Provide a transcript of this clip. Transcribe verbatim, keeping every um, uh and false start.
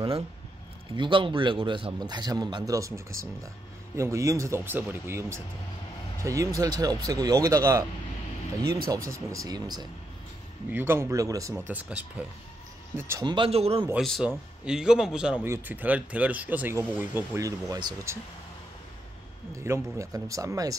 는 유광 블랙으로 해서 한번 다시 한번 만들었으면 좋겠습니다. 이런 거 이음새도 없애버리고, 이음새도. 자, 이음새를 차라리 없애고 여기다가 이음새 없앴으면 좋겠어요. 이음새. 유광 블랙으로 했으면 어땠을까 싶어요. 근데 전반적으로는 멋있어. 이것만 보잖아. 뭐 이거 뒤 대가리, 대가리 숙여서 이거 보고 이거 볼 일이 뭐가 있어, 그치? 근데 이런 부분 약간 좀 싼마이.